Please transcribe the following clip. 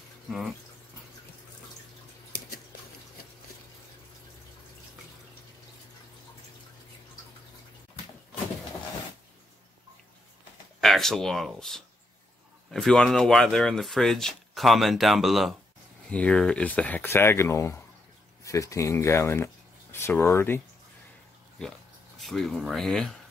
Axolotls. If you want to know why they're in the fridge, comment down below. Here is the hexagonal 15-gallon sorority. Got three of them right here.